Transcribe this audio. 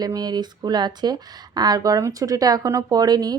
মেয়ের স্কুল আছে। আর গরমের ছুটিটা এখনও পড়েনি।